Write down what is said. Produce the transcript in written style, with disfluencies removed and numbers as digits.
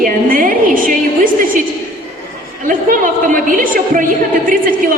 Енергії, що їй вистачить легкому автомобілю, щоб проїхати 30 км.